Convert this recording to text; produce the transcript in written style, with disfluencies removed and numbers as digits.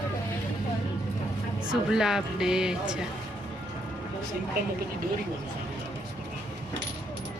શુભ લાભ ને એ છે. સિમ્પલમાં પછી દોરી વાળું સારું લાગે છે.